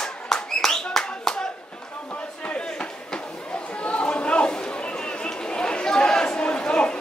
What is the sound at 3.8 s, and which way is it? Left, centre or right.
Chatter, left.